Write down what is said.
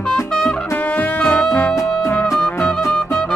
(no speech)